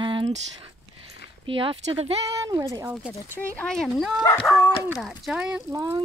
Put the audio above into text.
And be off to the van where they all get a treat. I am not throwing that giant long